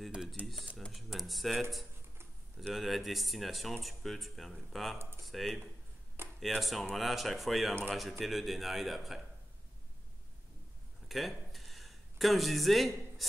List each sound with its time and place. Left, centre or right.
0.4 s speech: right
0.9 s speech: centre
11.1 s a sound: centre